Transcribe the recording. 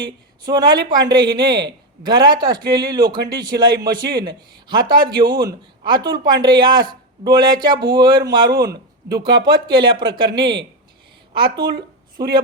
सोनाली पांढरे हिने घरात असलेली लोखंडी शिलाई मशीन हातात घेऊन अतुल पांढरे यास डोळ्याच्या भुववर मारून दुखापत केल्याप्रकरणी अतुल सूर्य.